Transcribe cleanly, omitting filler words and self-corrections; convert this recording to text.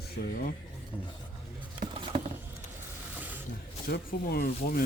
있어요. 제품을 보면.